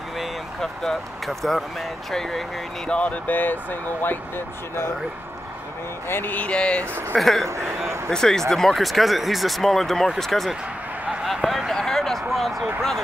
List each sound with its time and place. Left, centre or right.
0.2 s speech: centre
2.9 s speech: left
6.0 s speech: left
6.3 s speech: centre
7.2 s speech: centre
11.2 s a sound: centre